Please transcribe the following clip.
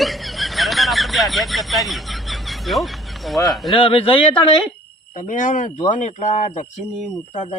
અરે તાન આપણે બે બે જ જતા રહીએ. એવું? ઓવે. એટલે અમે જઈએ તા નહીં. તમે હે ને જો ને એટલા દક્ષિણની મુકતા.